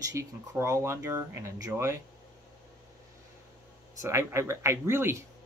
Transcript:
he can crawl under and enjoy. So I really,